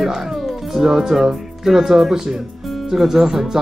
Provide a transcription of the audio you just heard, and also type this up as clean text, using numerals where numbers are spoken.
来，直而折，这个折不行，这个折很脏。